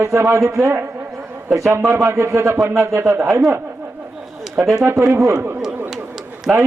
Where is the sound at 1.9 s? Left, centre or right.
Right.